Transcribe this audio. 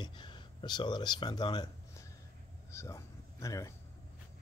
Or so that I spent on it. So anyway.